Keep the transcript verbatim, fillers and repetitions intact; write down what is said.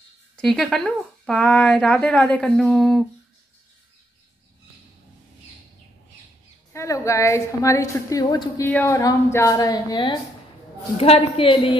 ठीक है कन्नू, बाय, राधे राधे कन्नू। Hello guys, हमारी छुट्टी हो चुकी है और हम जा रहे हैं घर के लिए।